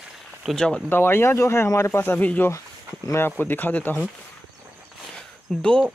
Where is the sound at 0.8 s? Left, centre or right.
Left.